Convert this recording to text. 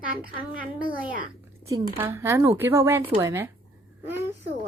กันทั้งนั้นเลยอ่ะ จริงปะแล้วหนูคิดว่าแว่นสวยไหม แว่นสวย